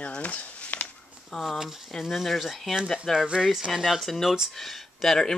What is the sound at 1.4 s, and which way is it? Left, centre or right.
Speech, centre.